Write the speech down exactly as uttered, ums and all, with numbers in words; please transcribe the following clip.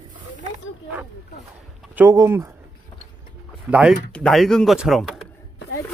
조금 날, 낡은 것처럼.